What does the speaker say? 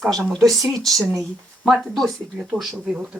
Скажімо, досвідчений, мати досвід для того, щоб виготовити.